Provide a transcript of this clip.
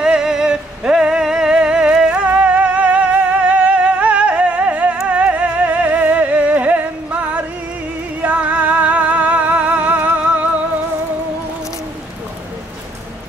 María.